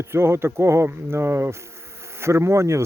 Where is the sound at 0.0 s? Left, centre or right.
Right.